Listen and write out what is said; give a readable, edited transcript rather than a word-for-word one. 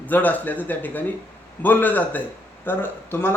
जड असल्याचं त्या ठिकाणी बोललं जात आहे. तर तुम्हाला.